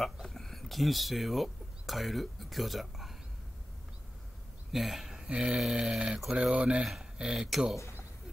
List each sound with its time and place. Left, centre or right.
0.0 s speech: centre
4.7 s speech: centre
5.3 s mantra: centre
6.8 s speech: centre